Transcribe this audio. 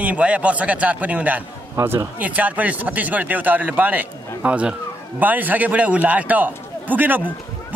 यी भए वर्षका चाड पनि हुँदैन। हजुर। यी चाड पनि 36 करोड देवताहरूले बाँडे। हजुर। बाँडिसकेपछि ऊ लास्ट पुगेन।